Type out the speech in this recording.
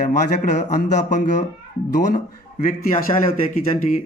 माझ्याकडं अंध अपंग दोन व्यक्ती अशा आल्या होत्या की ज्यांनी.